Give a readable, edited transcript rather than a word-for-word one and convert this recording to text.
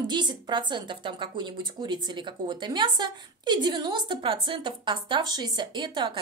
10% там какой-нибудь курицы или какого-то мяса, и 90% оставшиеся это